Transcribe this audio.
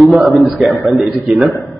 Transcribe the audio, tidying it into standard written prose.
Ma abin da suka yi amfani da ita kenan.